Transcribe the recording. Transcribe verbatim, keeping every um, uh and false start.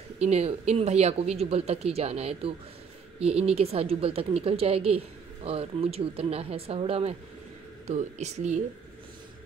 इन इन भैया को भी जुब्बल तक ही जाना है, तो ये इन्हीं के साथ जुब्बल तक निकल जाएंगे और मुझे उतरना है साहोड़ा में, तो इसलिए।